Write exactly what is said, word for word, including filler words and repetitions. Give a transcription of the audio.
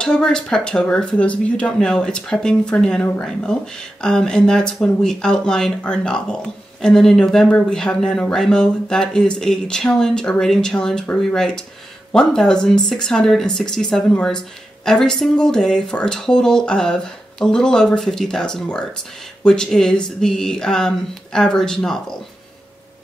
October is Preptober. For those of you who don't know, it's prepping for NaNoWriMo, um, and that's when we outline our novel. And then in November, we have NaNoWriMo. That is a challenge, a writing challenge, where we write one thousand six hundred sixty-seven words every single day for a total of a little over fifty thousand words, which is the um, average novel.